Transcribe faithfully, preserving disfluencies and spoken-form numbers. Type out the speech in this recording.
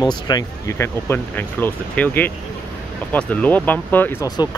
Strength, you can open and close the tailgate. Of course, the lower bumper is also